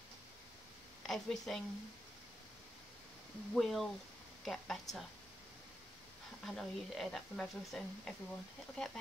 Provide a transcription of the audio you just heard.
Everything will get better. I know you hear that from everyone. It'll get better.